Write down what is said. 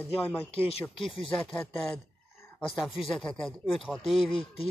Jaj, majd később kifizetheted, aztán fizetheted 5-6 évig,